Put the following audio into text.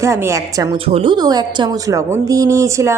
আমি 1 চামচ হলুদ ও 1 চামচ লবণ দিয়ে নিয়েছিলাম।